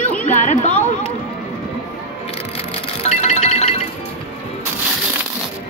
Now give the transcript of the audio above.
Got a ball.